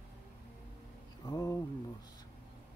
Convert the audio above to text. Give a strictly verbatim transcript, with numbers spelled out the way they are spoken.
Almost.